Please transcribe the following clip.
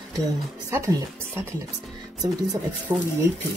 The satin lips. So we're doing some exfoliating.